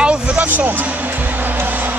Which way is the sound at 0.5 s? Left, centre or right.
Right.